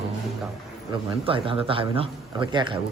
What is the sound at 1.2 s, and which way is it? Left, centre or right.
A man's voice, right.